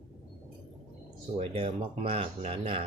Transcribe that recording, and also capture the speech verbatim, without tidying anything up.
สวยเดิมมากๆ หนาๆ